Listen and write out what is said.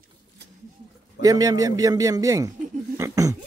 Bien, bien, bien, bien, bien, bien.